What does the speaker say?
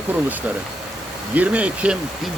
Kuruluşları 20 Ekim.